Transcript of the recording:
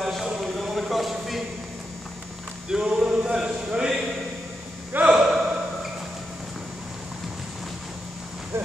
Shuffle, you don't want to cross your feet. Do a little touch. Ready? Go!